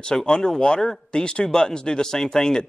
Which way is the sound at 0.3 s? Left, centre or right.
Left.